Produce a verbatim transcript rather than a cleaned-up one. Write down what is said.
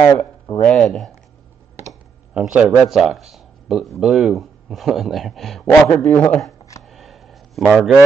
Red. I'm sorry, Red Sox. Blue, blue in there. Walker Buehler. Margot.